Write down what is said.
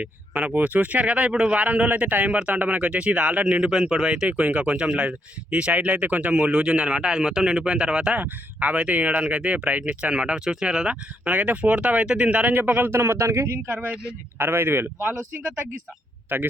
మనకు చూసినారు కదా, ఇప్పుడు వారం రోజులు అయితే టైం పడుతా ఉంటే మనకు వచ్చేసి ఇది ఆల్రెడీ నిండిపోయింది పొడవు అయితే. ఇంకా కొంచెం ఈ సైడ్లో అయితే కొంచెం లూజ్ ఉంది అనమాట. అది మొత్తం నిండిపోయిన తర్వాత అవైతే వినడానికి అయితే ప్రయత్నిస్తాను అనమాట. చూసినారు కదా, మనకైతే ఫోర్త్ అయితే దీని ధర ఏం చెప్పగలుగుతున్నాం మొత్తానికి? దీనికి 65,000 చెప్పి. 65,000. వాళ్ళు వస్తే ఇంకా తగ్గిస్తా. తగ్గి.